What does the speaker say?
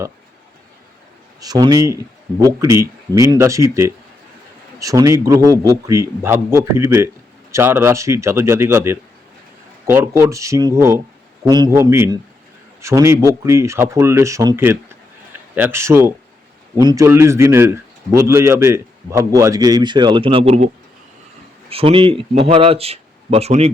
শনি বক্রী মীন রাশিতে, শনি গ্রহ বক্রী, ভাগ্য ফিরবে চার রাশির জাতক জাতিকাদের। কর্কট, সিংহ, কুম্ভ, মীন। শনি বক্রী সাফল্যের সংকেত, 139 দিনের বদলে যাবে ভাগ্য। আজকে এই বিষয়ে আলোচনা করব। শনি মহারাজ বা শনি।